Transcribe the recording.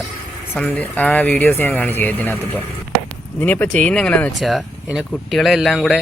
ആ വീഡിയോസ് ഞാൻ കാണിച്ചു ഇതിനകത്തിപ്പോൾ. ഇതിനിപ്പോൾ ചെയ്യുന്നത് എങ്ങനെയാണെന്ന് വെച്ചാൽ, ഇതിനെ കുട്ടികളെ എല്ലാം കൂടെ.